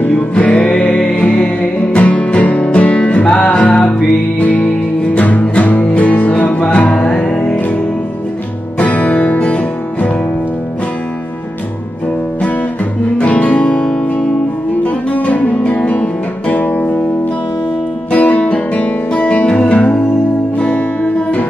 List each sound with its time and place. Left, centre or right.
0.1 s music: left
8.7 s music: left
13.2 s guitar: left
18.1 s guitar: left